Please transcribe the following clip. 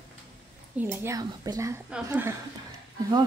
Y la llevamos pelada. Mejor.